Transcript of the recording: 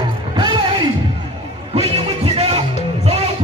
Kai bayani, kun yi minti 1 sauran.